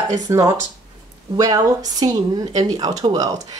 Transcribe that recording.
Is not well seen in the outer world.